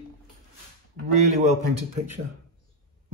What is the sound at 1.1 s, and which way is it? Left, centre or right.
Speech, right.